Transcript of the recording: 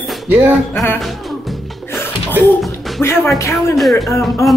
Yeah. Uh-huh. Oh, we have our calendar on.